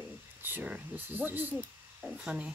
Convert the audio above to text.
Sure, this is just funny.